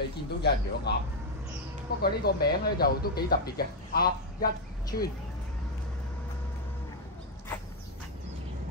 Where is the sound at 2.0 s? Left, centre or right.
Left.